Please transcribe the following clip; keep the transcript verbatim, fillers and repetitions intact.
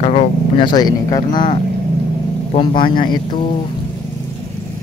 Kalau punya saya ini, karena pompanya itu.